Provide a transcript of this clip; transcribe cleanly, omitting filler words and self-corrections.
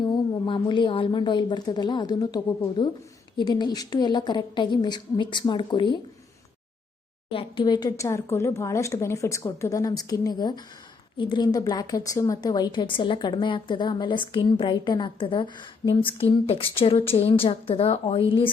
ನೀವು ಮಾಮೂಲಿ almond oil ಬರ್ತದಲ್ಲ, ಅದನ್ನು ತೊಗೋಬೋದು. ಇದನ್ನು ಇಷ್ಟು ಎಲ್ಲ ಕರೆಕ್ಟಾಗಿ ಮಿಕ್ಸ್ ಮಾಡ್ಕೊರಿ. ಆ್ಯಕ್ಟಿವೇಟೆಡ್ ಚಾರ್ಕೋಲು ಭಾಳಷ್ಟು ಬೆನಿಫಿಟ್ಸ್ ಕೊಡ್ತದೆ ನಮ್ಮ ಸ್ಕಿನ್ನಿಗೆ. ಇದರಿಂದ ಬ್ಲ್ಯಾಕ್ ಹೆಡ್ಸು ಮತ್ತು ವೈಟ್ ಹೆಡ್ಸ್ ಎಲ್ಲ ಕಡಿಮೆ ಆಗ್ತದೆ. ಆಮೇಲೆ ಸ್ಕಿನ್ ಬ್ರೈಟನ್ ಆಗ್ತದೆ, ನಿಮ್ಮ skin texture change ಆಗ್ತದೆ, ಆಯಿಲಿ.